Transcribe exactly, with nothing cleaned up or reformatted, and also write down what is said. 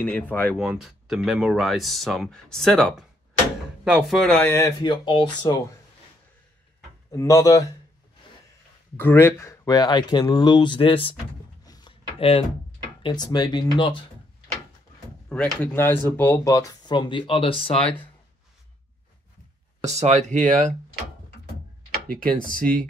If I want to memorize some setup. Now further, I have here also another grip where I can lose this, and it's maybe not recognizable, but from the other side, side here, you can see.